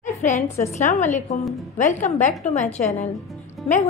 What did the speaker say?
Friends, अस्सलाम वालेकुम। Welcome back to my channel. मैं हूं।